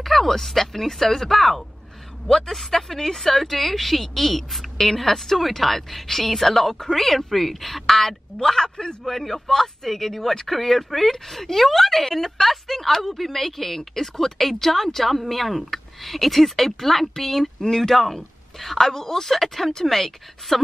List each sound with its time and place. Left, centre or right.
0.0 s speech: centre
2.2 s speech: centre
2.5 s a woman's voice: centre
8.4 s speech: centre
9.0 s speech: centre